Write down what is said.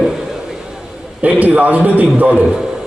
একটি রাজনৈতিক দলের।